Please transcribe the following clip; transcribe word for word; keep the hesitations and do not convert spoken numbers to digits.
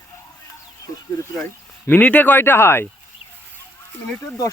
শেষ করে প্রায়। মিনিটে কয়টা হয়? মিনিটে দশ।